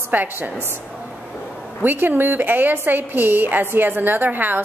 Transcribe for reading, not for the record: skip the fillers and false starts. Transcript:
Inspections. We can move ASAP as he has another house.